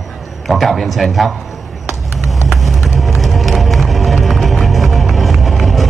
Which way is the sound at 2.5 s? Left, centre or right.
Centre.